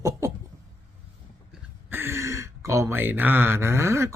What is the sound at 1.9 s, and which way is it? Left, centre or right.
Speech, right.